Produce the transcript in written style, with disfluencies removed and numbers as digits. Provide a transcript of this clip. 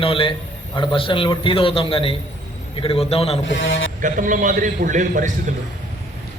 ఆడ బస్ స్టాండ్లో టీ తాగుతాం కానీ ఇక్కడికి వద్దామని అనుకో. గతంలో మాదిరి ఇప్పుడు లేదు పరిస్థితులు.